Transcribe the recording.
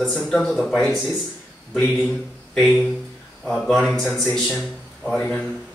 The symptoms of the piles is bleeding, pain, burning sensation, or even